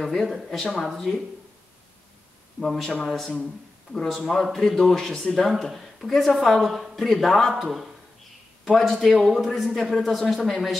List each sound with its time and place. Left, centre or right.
0.0 s speech: centre
2.6 s speech: centre